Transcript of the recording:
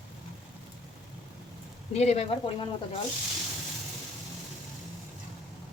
দিয়ে দেবো এবার পরিমাণ মতো জল।